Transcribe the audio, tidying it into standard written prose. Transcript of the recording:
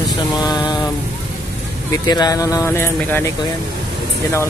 Sa mga veterano ng ano yan, mekaniko yan. Diyan ako.